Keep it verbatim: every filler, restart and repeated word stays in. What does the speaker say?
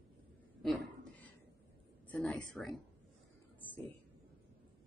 Anyway, it's a nice ring. Let's see.